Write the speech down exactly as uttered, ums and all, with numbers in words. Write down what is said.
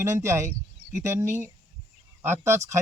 विनंती आहे की त्यांनी आत्ताच खाली.